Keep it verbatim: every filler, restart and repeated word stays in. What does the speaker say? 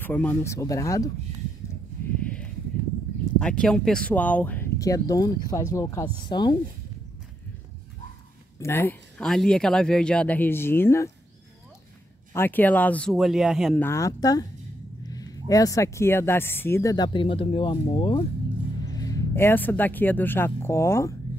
Formando um sobrado. Aqui é um pessoal que é dono, que faz locação, né? Ali aquela verde é a da Regina. Aquela azul ali é a Renata. Essa aqui é da Cida, da prima do meu amor. Essa daqui é do Jacó.